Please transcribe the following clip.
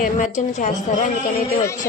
నిమజ్జనం చేస్తారు, అందుకని అయితే వచ్చాము.